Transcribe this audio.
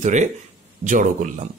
ভিতরে জড়ো করলাম।